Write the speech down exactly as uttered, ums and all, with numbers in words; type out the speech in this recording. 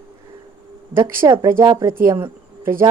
ದಕ್ಷ ಪ್ರಜಾಪತಿಯ ಪ್ರಜಾ.